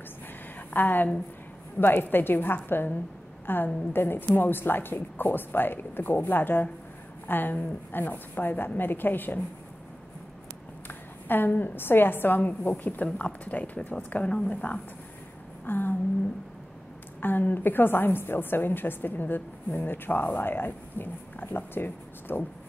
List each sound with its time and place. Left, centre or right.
0.7 s a woman's voice: left
10.9 s a woman's voice: left
15.6 s a sound: left
17.2 s a woman's voice: left